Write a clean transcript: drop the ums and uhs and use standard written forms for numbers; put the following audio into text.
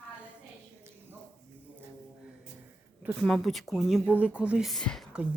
Тут, мабуть, коні були колись.